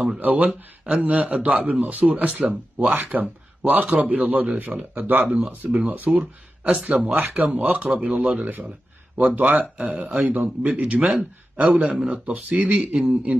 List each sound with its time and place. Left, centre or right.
0.2 s speech: right
5.2 s speech: centre
5.5 s speech: right
6.1 s speech: centre
8.4 s speech: right
9.2 s speech: right
12.1 s speech: right